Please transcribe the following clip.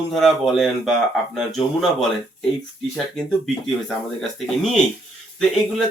বসুন্ধরা বলেন বা আপনার যমুনা বলেন, এই টি শার্ট কিন্তু বিক্রি হয়েছে আমাদের কাছ থেকে নিয়েই। তো এগুলো।